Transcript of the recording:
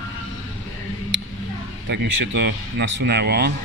Tak mi się to nasunęło.